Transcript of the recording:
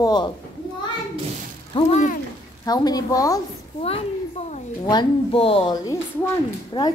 Ball. One. How many balls? One ball. One ball. Yes, one. Right.